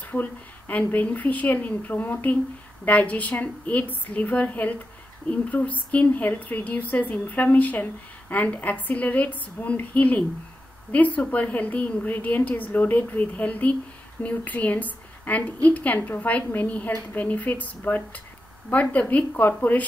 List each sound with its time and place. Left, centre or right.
0.1 s speech: left